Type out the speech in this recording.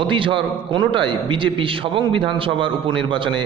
মোদী ঝড় কোনোটাই বিজেপি সবং বিধানসভার উপনির্বাচনে।